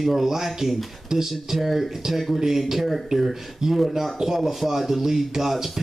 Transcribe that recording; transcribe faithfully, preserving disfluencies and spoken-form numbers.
Or lacking this integrity and character, you are not qualified to lead God's people.